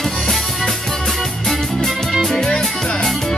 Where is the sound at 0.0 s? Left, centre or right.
Centre.